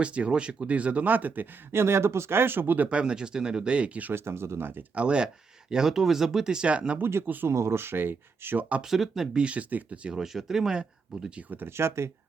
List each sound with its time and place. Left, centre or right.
0.0 s speech: right
1.7 s speech: right
2.9 s speech: centre
4.1 s speech: right
4.9 s speech: right
5.7 s speech: centre
7.0 s speech: right
7.4 s speech: right
8.8 s speech: centre
9.4 s speech: right
10.2 s speech: centre
11.8 s speech: right